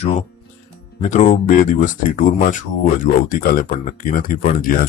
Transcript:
મિત્રો, 2 દિવસથી ટૂરમાં છું, હજુ આવતીકાલે પણ નક્કી નથી, પણ જ્યાં